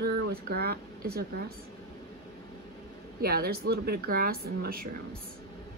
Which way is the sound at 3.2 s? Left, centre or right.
Right.